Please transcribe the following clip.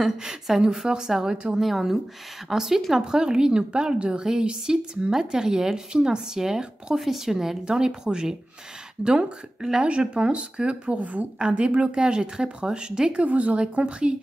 Ça nous force à retourner en nous. Ensuite, l'empereur, lui, nous parle de réussite matérielle, financière, professionnelle, dans les projets. Donc là, je pense que pour vous, un déblocage est très proche. Dès que vous aurez compris